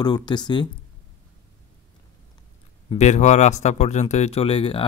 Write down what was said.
উঠতেছি, বের হওয়ার রাস্তা পর্যন্ত চলে।